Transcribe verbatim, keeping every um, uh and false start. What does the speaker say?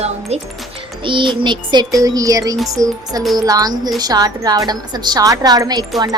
ఉంది. ఈ neck set, ear rings అసలు లాంగ్ షార్ట్ రావడం, అసలు షార్ట్ రావడమే ఎక్కువ అండి.